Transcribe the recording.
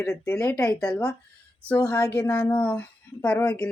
ಇರುತ್ತೆ, late ಆಯ್ತಲ್ವ. So ಹಾಗೆ ನಾನು ಪರವಾಗಿಲ್ಲ.